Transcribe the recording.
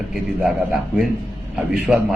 ती जागा दाखवेल, हा विश्वास.